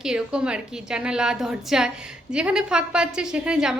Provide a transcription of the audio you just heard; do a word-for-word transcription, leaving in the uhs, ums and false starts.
এরকম আর কি, জানালা দরজায় যেখানে ফাঁক পাচ্ছে সেখানে জামা।